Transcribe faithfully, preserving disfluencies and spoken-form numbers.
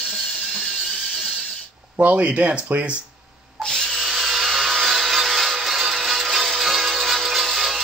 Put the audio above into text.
WALL-E, dance, please.